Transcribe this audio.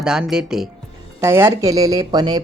दान देते. तयार केलेले पन्हे.